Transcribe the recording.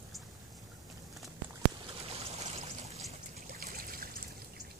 (no speech)